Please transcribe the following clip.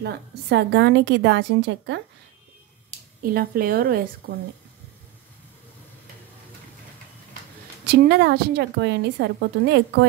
ఇలా సగానికి దాల్చిన చెక్క ఇలా ఫ్లేవర్ వేసుకోండి. చిన్న దాల్చిన చెక్క వేయండి, సరిపోతుంది. ఎక్కువ.